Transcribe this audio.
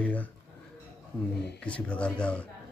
किसी प्रकार का।